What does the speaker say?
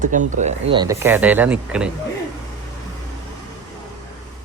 അതിന്റെ കടയിലാ നിക്കണ്.